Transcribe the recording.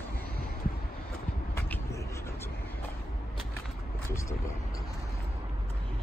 Nie przeszkadzam. To jest ta bramka.